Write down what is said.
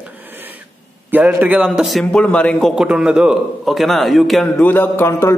Electrical అంత simple మరి ఇంకొకటి ఉండదు, ఓకేనా? You can do the control.